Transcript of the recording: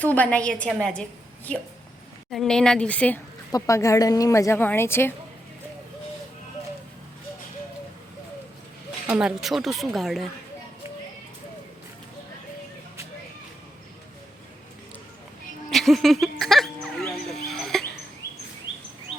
શું બનાવીએ છીએ અમે આજે? સન્ડેના દિવસે પપ્પા ગાર્ડનની મજા માણે છે. અમારું છોટું શું ગાર્ડન.